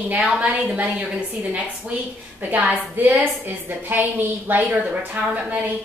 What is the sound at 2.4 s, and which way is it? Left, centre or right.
A woman's voice, right.